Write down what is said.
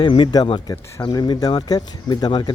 Midya market, সামনে Midya market, Midya market.